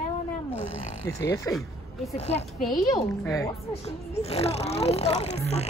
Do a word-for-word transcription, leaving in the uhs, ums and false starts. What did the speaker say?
Ela, né, amor? Esse aí é feio. Esse aqui é feio? É. Nossa, achei lindo demais. Olha.